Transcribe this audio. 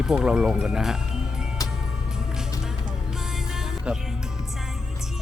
พวกเราลงกันนะฮะ ครับ